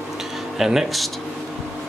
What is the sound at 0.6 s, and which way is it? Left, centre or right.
Speech, centre.